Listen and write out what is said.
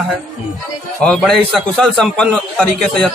है और बड़े ही सकुशल संपन्न तरीके से यह।